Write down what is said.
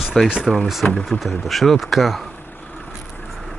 Z tej strony sobie tutaj do środka.